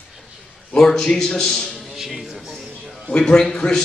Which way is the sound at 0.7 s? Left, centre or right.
Centre.